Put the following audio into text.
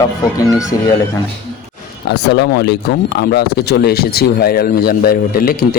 সব ফকিন্নি সিরিয়াল এখানে। আসসালামু আলাইকুম। আমরা আজকে চলে এসেছি ভাইরাল মিজান ভাইয়ের হোটেলে, কিন্তু।